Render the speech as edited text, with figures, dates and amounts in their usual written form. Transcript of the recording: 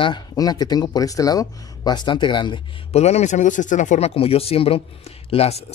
Una que tengo por este lado, bastante grande. Pues bueno, mis amigos, esta es la forma como yo siembro las